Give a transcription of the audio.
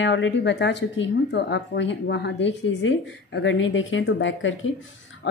Already बता चुकी हूँ, तो आप वहाँ देख लीजिए, अगर नहीं देखें तो बैक करके।